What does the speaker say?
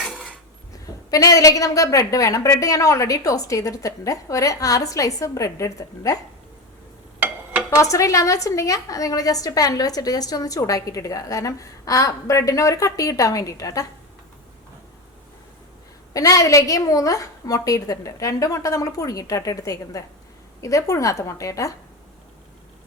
പിന്നെ ഇതിലേക്ക് നമുക്ക് ബ്രെഡ് വേണം. ബ്രെഡ് ഞാൻ ഓൾറെഡി ടോസ്റ്റ് ചെയ്തെടുത്തിട്ടുണ്ട്. ഒരു 6 സ്ലൈസ് ബ്രെഡ് എടുത്തിട്ടുണ്ട്. ടോസ്റ്റർ ഇല്ലാന്ന് വെച്ചിട്ടുണ്ടെങ്കിൽ നിങ്ങൾ ജസ്റ്റ് പാനിൽ വെച്ചിട്ട് ജസ്റ്റ് ഒന്ന് ചൂടാക്കിയിട്ട് എടുക്കുക. കാരണം ആ ബ്രെഡിന് ഒരു കട്ടി കിട്ടാൻ വേണ്ടിയിട്ടാട്ടോ. പിന്നെ അതിലേക്ക് 3 മുട്ട എടുത്തിട്ടുണ്ട്. 2 മുട്ട നമ്മൾ പുഴുങ്ങിയിട്ടാട്ടോ എടുത്തേക്കുന്നത്. ഇത് പുഴുങ്ങാത്ത മുട്ടയേട്ടാ.